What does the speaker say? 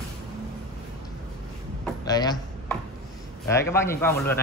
Đây nhá. Đấy, các bác nhìn qua một lượt này.